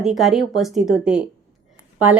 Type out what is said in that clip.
अधिकारी उपस्थित होते.